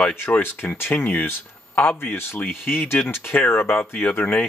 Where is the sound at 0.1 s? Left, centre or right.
Left.